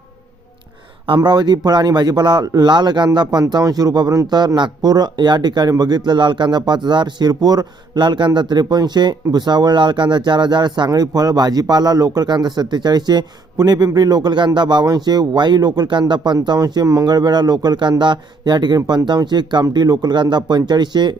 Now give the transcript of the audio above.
अमरावती फळ आणि भाजीपाला लाल कांदा 5500 रुपयापर्यंत. नागपूर या ठिकाणी बघितलं लाल कांदा 5000, शिरपूर लाल कांदा 5300, भुसावळ लाल कांदा 4000, सांगली फळ भाजीपाला लोकल कांदा 4700, पुणे पिंपरी लोकल कांदा 5200, वाई लोकल कांदा 5500, मंगळवेढा लोकल कांदा या ठिकाणी 5500, कामठी लोकल कांदा 4500.